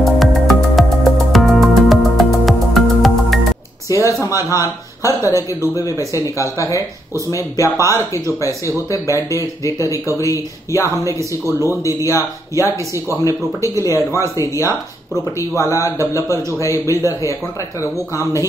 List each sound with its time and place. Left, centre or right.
0.0 s music: centre
3.9 s a sound: left
4.4 s speech: left
7.7 s speech: right
8.6 s speech: left